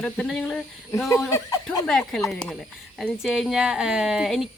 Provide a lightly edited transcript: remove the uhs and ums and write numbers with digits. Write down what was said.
ഞങ്ങൾ ഒട്ടും ബാക്കല്ല ഞങ്ങൾ. എന്ന് വെച്ച് കഴിഞ്ഞാൽ എനിക്ക്.